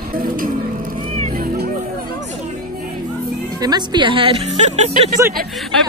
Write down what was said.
They must be ahead. It's like I've